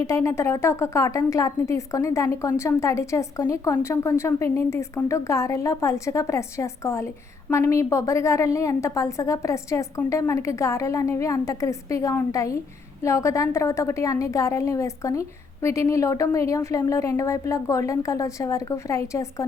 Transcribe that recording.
Heat అయిన తర్వాత ఒక కాటన్ క్లాత్ని తీసుకొని దాన్ని కొంచెం తడి చేసుకొని కొంచెం కొంచెం పిండిని తీసుకుంటూ గారెల్లా పల్చగా ప్రెస్ చేసుకోవాలి. మనం ఈ బొబ్బరి గారెల్ని ఎంత పల్చగా ప్రెస్ చేసుకుంటే మనకి గారెలు అనేవి అంత క్రిస్పీగా ఉంటాయి. ఇలా ఒకదాని తర్వాత ఒకటి అన్ని గారెల్ని వేసుకొని వీటిని లో టు మీడియం ఫ్లేమ్లో రెండు వైపులా గోల్డెన్ కలర్ వచ్చే వరకు ఫ్రై చేసుకొని.